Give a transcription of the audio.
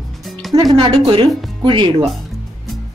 എന്നിട്ട് നടുക്കൊരു കുഴിയിടുക.